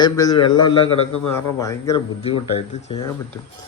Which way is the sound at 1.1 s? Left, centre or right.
Left.